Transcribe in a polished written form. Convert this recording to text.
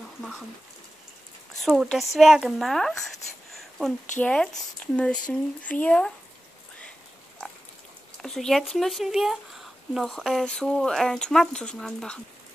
Noch machen. So, das wäre gemacht. Und jetzt müssen wir noch so Tomatensauce ranmachen.